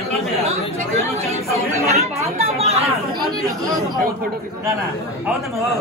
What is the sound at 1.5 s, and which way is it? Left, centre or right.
Speech, right.